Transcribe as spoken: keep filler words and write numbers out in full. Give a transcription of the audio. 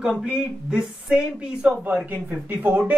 Complete this same piece of work in fifty-four days.